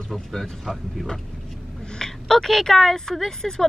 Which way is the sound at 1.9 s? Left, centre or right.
Centre.